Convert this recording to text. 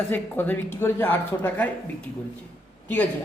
সে কত বিক্রি করেছে? 800 টাকায় বিক্রি করেছে, ঠিক আছে।